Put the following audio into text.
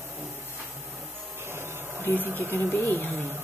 What do you think you're gonna be, honey?